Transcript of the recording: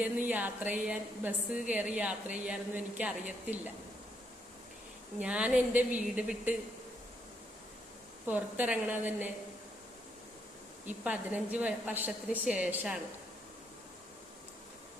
യാത്ര ചെയ്യാൻ, ബസ് കയറി യാത്ര ചെയ്യാനൊന്നും എനിക്കറിയത്തില്ല. ഞാൻ എന്റെ വീട് വിട്ട് പുറത്തിറങ്ങണത് തന്നെ ഈ 15 വർഷത്തിന് ശേഷമാണ്.